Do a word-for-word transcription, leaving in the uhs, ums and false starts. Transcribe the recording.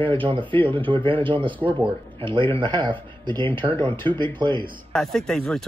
Advantage on the field into advantage on the scoreboard, and late in the half, the game turned on two big plays. I think they really took.